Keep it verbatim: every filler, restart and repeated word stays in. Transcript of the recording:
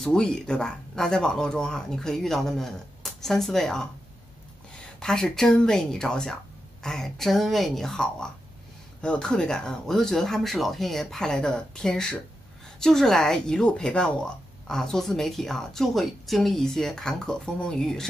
足以，对吧？那在网络中哈，你可以遇到那么三四位啊，他是真为你着想，哎，真为你好啊，所以我特别感恩，我就觉得他们是老天爷派来的天使，就是来一路陪伴我啊。做自媒体啊，就会经历一些坎坷、风风雨雨，甚。